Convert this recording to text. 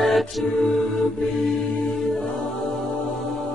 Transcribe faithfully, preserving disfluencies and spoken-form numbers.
To be.